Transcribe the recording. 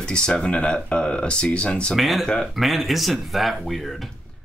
57 in a season, something like that. Man, isn't that weird?